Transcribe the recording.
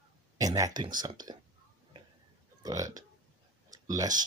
enacting something. But let's